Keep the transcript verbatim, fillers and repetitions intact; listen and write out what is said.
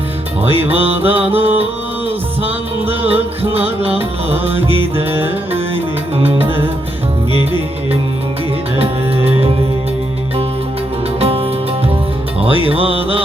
Ayvadan o sandıklara gidelim de gelin gidelim. Ayvadan.